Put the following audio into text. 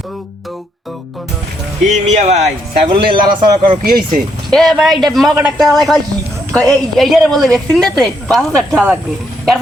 কি মিয়া ভাই, ছাগল নিয়ে লাড়াচাড়া করো, কি হইছে? এ ভাই, মগা ডাক্তার কয় কি, কয় এইটারে বলে ভ্যাকসিন দিতে 5000 টাকা লাগবে।